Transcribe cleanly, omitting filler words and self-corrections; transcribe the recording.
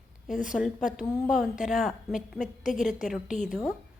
ಇದು ಸ್ವಲ್ಪ ತುಂಬ ಒಂಥರ ಮೆತ್ತ ಮೆತ್ತಗಿರುತ್ತೆ ರೊಟ್ಟಿ ಇದು.